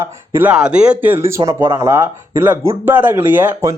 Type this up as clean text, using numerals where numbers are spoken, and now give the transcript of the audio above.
இல்லை அதே தேதி ரிலீஸ் பண்ண போகிறாங்களா, இல்லை குட் பேட் அக்லியை கொஞ்சம்